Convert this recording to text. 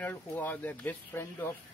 Who are the best friend of